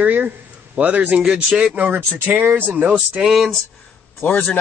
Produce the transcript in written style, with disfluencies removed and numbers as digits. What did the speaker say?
Leather's in good shape, no rips or tears, and no stains. Floors are